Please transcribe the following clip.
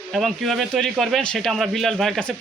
এবং কিভাবে তৈরি করবেন সেটা আমরা বিল্লাল ভাইয়ের কাছে।